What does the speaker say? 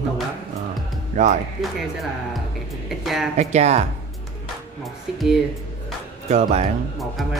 Rồi. Tiếp theo sẽ là Extra. Extra. Một Sig Gear. Cơ bản. Một.